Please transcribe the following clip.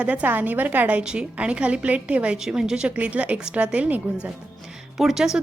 एखाद्या चाळणीवर काढायची आणि खाली प्लेट ठेवायची, म्हणजे चकलीतलं एक्स्ट्रा तेल निघून जातं. पुढच्या.